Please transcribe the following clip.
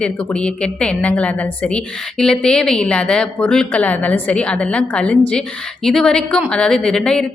இருக்கக்கூடிய கெட்ட எண்ணங்களாக இருந்தாலும் சரி, இல்லை தேவையில்லாத பொருட்களாக இருந்தாலும் சரி, அதெல்லாம் கழிஞ்சு இது வரைக்கும், அதாவது இந்த 2000.